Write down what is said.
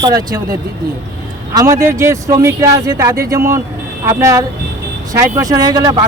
করাচ্ছে ওদের দিয়ে। আমাদের যে শ্রমিকরা আছে তাদের যেমন আপনার 60 বছর হয়ে গেলে।